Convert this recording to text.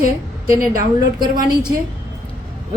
છે તેને ડાઉનલોડ કરવાની છે.